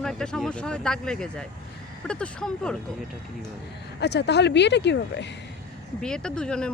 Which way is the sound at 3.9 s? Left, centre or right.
Left.